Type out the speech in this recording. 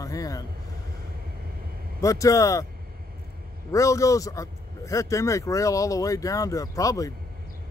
Hand. But rail goes, heck, they make rail all the way down to probably